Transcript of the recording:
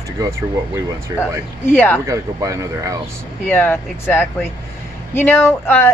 To go through what we went through, like, we got to go buy another house. Yeah, exactly. You know,